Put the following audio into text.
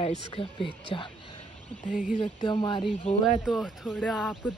इसका पेचा देख ही सकते हो हमारी वो है। तो थोड़ा आपको।